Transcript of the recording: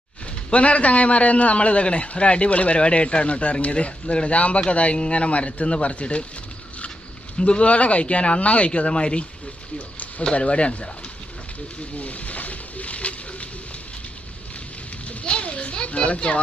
പൊന്നാര ചങ്ങായിമാരെ, നമ്മൾ ഇതൊക്കെ ഒരു അടിപൊളി പരിപാടിയായിട്ടാണ് കേട്ടോ ഇറങ്ങിയത്. ഇതൊക്കെ ചാമ്പൊക്കെ ഇതാ ഇങ്ങനെ മരത്തുനിന്ന് പറിച്ചിട്ട് ഇതുപോലെ കഴിക്കാൻ അണ്ണാ കഴിക്കും അതേമാതിരി ഒരു പരിപാടി കാണിച്ചു തരാം. നല്ല.